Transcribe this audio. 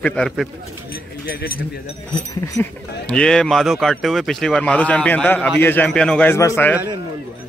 अर्पित। ये माधव काटते हुए, पिछली बार माधव चैंपियन था, अभी ये चैंपियन होगा इस बार शायद।